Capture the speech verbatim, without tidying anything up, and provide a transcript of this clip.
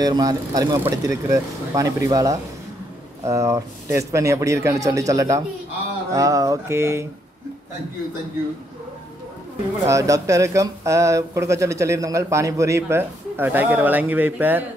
அறிமுகப்படுத்தியிருக்கிற பானிபூரி வாலா taste பண்ணி எப்படி இருக்குன்னு சொல்லி சொல்லட்டாம். Okay, Thank you, thank you. டாக்டருக்கும் கொடுக்க சொல்லி சொல்லியிருந்தவங்க பானிபூரி இப்போ டைகர் வழங்கி வைப்பார்.